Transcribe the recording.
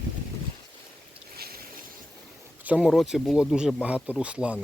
В цьому році було дуже багато руслана.